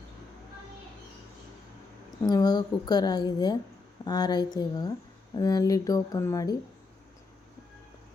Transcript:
ಇವಾಗ ಕುಕ್ಕರ್ ಆಗಿದೆ, ಆರೈತೆ. ಇವಾಗ ಅದನ್ನು ಲಿಡ್ ಓಪನ್ ಮಾಡಿ.